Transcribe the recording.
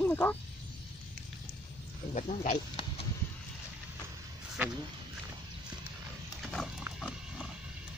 Mới có. Bịch nó gậy.